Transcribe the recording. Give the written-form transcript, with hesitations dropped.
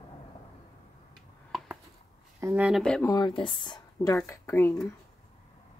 And then a bit more of this dark green.